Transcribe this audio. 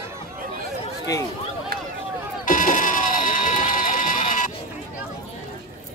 Ski.